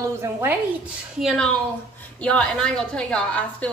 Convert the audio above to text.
Losing weight, you know, y'all, and I ain't gonna tell y'all, I still